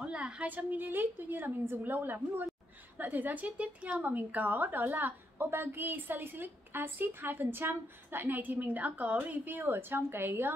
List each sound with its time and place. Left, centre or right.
0.0 s a woman's voice: centre; by 10.5 s right